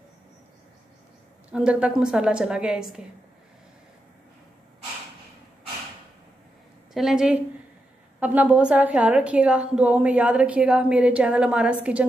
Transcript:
अंदर तक मसाला चला गया इसके। चलें जी, अपना बहुत सारा ख्याल रखिएगा, दुआओं में याद रखिएगा। मेरे चैनल अमारास किचन।